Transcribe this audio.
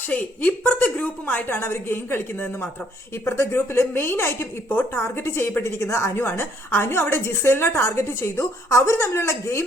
പക്ഷേ ഇപ്പുറത്തെ ഗ്രൂപ്പുമായിട്ടാണ് അവർ ഗെയിം കളിക്കുന്നതെന്ന് മാത്രം. ഇപ്പുറത്തെ ഗ്രൂപ്പിൽ മെയിൻ ആയിട്ടും ഇപ്പോൾ ടാർഗറ്റ് ചെയ്യപ്പെട്ടിരിക്കുന്നത് അനുവാണ്. അനു അവിടെ ജിസേലിനെ ടാർഗറ്റ് ചെയ്തു. അവർ തമ്മിലുള്ള ഗെയിം.